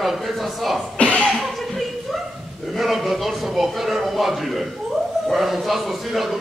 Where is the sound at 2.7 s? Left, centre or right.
Centre.